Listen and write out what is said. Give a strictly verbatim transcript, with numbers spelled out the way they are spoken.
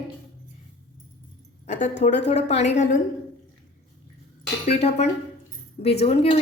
आता थोडं थोडं पाणी घालून पीठ आपण भिजवून घेऊया.